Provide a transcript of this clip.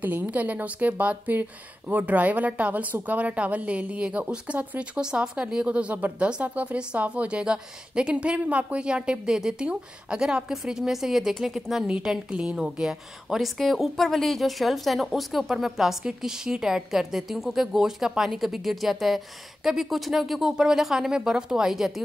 Clean कर लेना। उसके बाद फिर वो ड्राई वाला टॉवल, सूखा वाला टॉवल ले लीजिएगा, उसके साथ फ्रिज को साफ़ कर लीजिएगा तो ज़बरदस्त आपका फ्रिज साफ़ हो जाएगा। लेकिन फिर भी मैं आपको एक यहाँ टिप दे देती हूँ, अगर आपके फ्रिज में से ये देख लें कितना neat and clean हो गया है, और इसके ऊपर वाली जो शेल्फ्स है ना उसके ऊपर मैं प्लास्टिक की शीट ऐड कर देती हूँ, क्योंकि गोश्त का पानी कभी गिर जाता है, कभी कुछ ना, क्योंकि ऊपर वाले खाने में बर्फ़ तो आई जाती है।